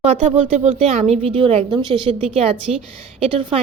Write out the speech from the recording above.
কথা বলতে বলতে আমি ভিডিওর একদম শেষের দিকে আছি। এটার।